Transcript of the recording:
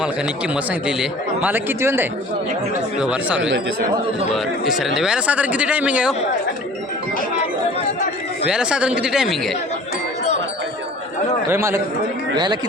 मालकांनी किंमत सांगितलेली आहे. मालक किती वेळ आहे? व्यवहार चालू आहे. बरं, तिसऱ्यांदा. व्यायला साधारण किती टायमिंग आहे हो? व्यायला साधारण किती टायमिंग आहे? होय मालक, व्यायला किती?